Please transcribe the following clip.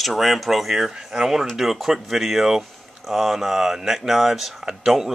Mr. Rampro here, and I wanted to do a quick video on neck knives. I don't